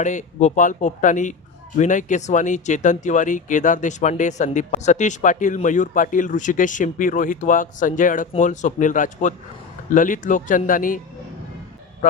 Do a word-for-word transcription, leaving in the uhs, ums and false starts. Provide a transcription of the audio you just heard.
Gopal Popatani, Vinay Keswani, Chetan Tiwari, Kedar Deshpande, Sandeep Satish Patil, Mayur Patil, Rishikesh Shimpi, Rohit Wagh, Sanjay Adakmol, Swapnil Rajput, Lalit Lokchandani.